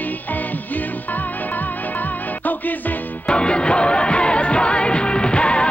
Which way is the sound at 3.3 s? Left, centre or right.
Left.